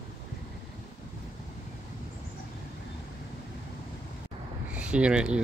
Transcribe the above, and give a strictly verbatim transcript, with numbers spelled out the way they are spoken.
Here is.